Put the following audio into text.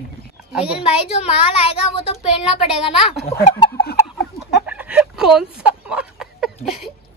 लेकिन भाई जो माल आएगा वो तो पेलना पड़ेगा ना। कौन सा माल?